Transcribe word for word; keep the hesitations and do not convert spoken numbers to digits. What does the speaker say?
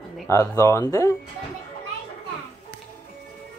¿A dónde?